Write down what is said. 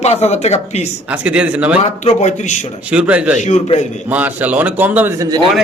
5000 টাকা পিস। আজকে দিয়ে দিচ্ছেন না ভাই? মাত্র 3500 টাকা। শিওর প্রাইস ভাই? শিওর প্রাইস ভাই। মাশাআল্লাহ, অনেক কম দামে দিচ্ছেন যেটা। অনেক।